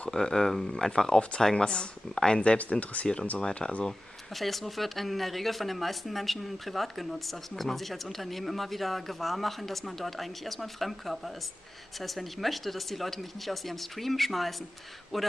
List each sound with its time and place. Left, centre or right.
0.1 s speech: centre
2.6 s speech: left
3.3 s speech: left
4.3 s speech: centre